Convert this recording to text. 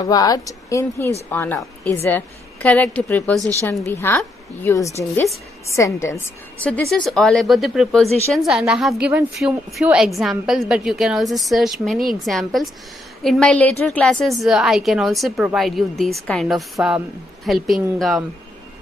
Award in his honor is a correct preposition we have used in this sentence. So this is all about the prepositions, and I have given few examples, but you can also search many examples. In my later classes, I can also provide you these kind of helping.